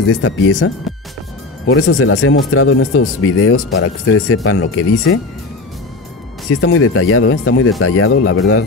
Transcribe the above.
De esta pieza. Por eso se las he mostrado en estos videos para que ustedes sepan lo que dice. Sí está muy detallado, ¿eh? Está muy detallado, la verdad.